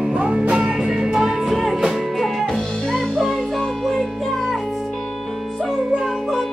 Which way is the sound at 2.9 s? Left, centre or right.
Centre.